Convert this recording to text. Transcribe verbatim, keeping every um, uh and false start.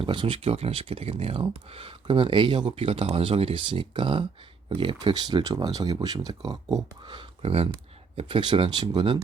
손쉽게 확인하시게 되겠네요. 그러면 A하고 B가 다 완성이 됐으니까 여기 에프엑스를 좀 완성해 보시면 될 것 같고, 그러면 에프엑스라는 친구는